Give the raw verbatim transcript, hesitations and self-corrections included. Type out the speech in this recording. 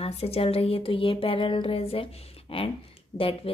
से चल रही है तो ये पैरेलल रेज है and that will.